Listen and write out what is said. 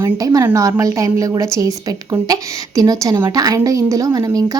బాగుంటాయి. మనం నార్మల్ టైంలో కూడా చేసి పెట్టుకుంటే తినొచ్చు అనమాట. అండ్ ఇందులో మనం ఇంకా